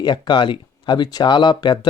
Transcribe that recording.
ఎక్కాలి. అవి చాలా పెద్ద.